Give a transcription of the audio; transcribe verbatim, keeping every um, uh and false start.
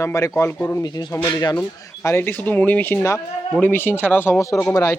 নাম্বারে কল করুন, মেশিন সম্বন্ধে জানুন। আর এটি শুধু মুড়ি মেশিন না, মুড়ি মেশিন ছাড়াও সমস্ত রকমের।